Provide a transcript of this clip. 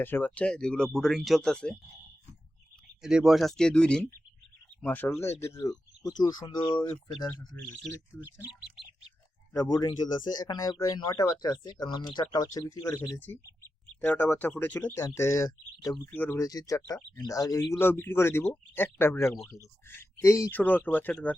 হাঁসের বাচ্চা যেগুলো বুডারিং চলতেছে, এদের বয়স আজকে 2 দিন। মাশাআল্লাহ, এদের প্রচুর সুন্দর ফেদার হয়ে গেছে, দেখতে পাচ্ছেন। এটা বোর্ডিং চলতেছে। এখানে প্রায় 9টা বাচ্চা আছে, কারণ আমি 4টা বাচ্চা বিক্রি করে ফেলেছি। 13টা বাচ্চা ফুটেছিল, এটা বিক্রি করে ফেলেছি 4টা। আর এইগুলো বিক্রি করে দিব, একটা রাখবো শুধু। এই ছোট একটা বাচ্চাটা।